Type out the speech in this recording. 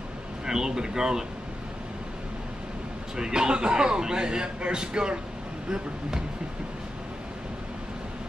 And a little bit of garlic. So you get a little bit of everything Oh man, yeah, there's garlic and pepper.